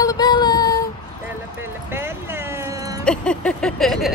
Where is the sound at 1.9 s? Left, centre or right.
Centre.